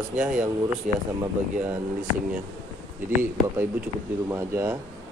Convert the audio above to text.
Yang ngurus ya sama bagian leasingnya. Jadi Bapak Ibu cukup di rumah aja.